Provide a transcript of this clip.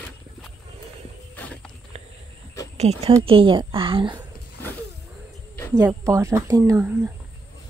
Cái khơi cái giờ à giờ bỏ ra tên nó.